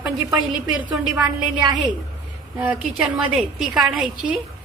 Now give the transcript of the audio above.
आपण जी पहिली पिरचुंडी बांधलेली आहे किचनमध्ये ती काढायची.